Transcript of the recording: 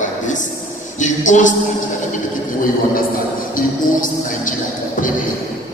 Like this. He owns Nigeria. Let me make it the way you understand. He owns Nigeria completely.